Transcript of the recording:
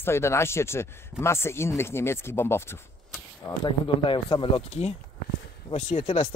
111 czy masy innych niemieckich bombowców. O, tak wyglądają same lotki. Właściwie tyle.